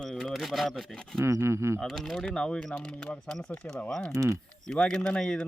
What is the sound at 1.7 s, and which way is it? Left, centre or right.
Speech, centre.